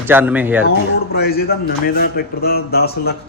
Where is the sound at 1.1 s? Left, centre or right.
Left.